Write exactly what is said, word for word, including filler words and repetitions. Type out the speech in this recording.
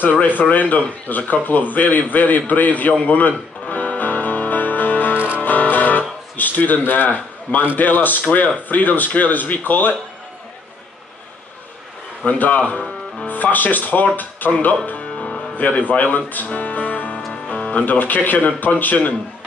The referendum, there's a couple of very, very brave young women who stood in the Mandela Square, Freedom Square as we call it, and a fascist horde turned up, very violent, and they were kicking and punching and